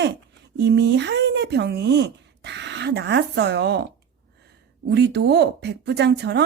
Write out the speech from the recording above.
이미 하인의 병이 다 나았어요. 우리도 백부장처럼